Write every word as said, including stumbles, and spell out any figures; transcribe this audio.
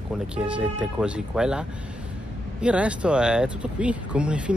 Alcune chiesette così qua e là. Il resto è tutto qui, comune.